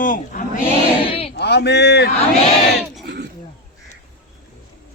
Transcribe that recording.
Amen. Amen.